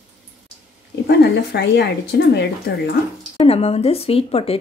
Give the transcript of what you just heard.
இப்போ நல்லா ஃப்ரை ஆகிடுச்சு, நம்ம எடுத்துடலாம். நம்ம வந்து ஸ்வீட் பொட்டேட்டோ.